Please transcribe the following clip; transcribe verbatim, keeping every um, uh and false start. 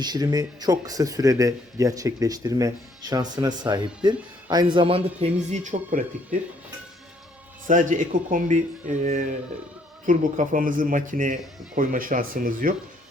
Şişirimi çok kısa sürede gerçekleştirme şansına sahiptir. Aynı zamanda temizliği çok pratiktir. Sadece Eco Kombi e, turbo kafamızı makineye koyma şansımız yok.